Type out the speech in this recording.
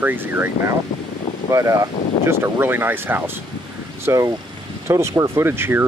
Crazy right now, but just a really nice house. So total square footage here.